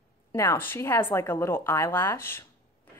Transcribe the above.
Now, she has like a little eyelash.